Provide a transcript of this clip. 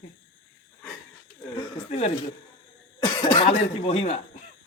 বুঝতে পেরেছো মালের কি মহিমা?